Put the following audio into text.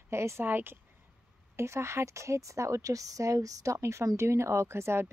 It's like, if I had kids, that would just so stop me from doing it all, because I would